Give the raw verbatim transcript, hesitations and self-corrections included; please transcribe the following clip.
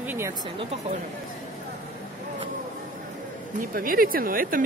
Венеции, но похоже. Не поверите, но это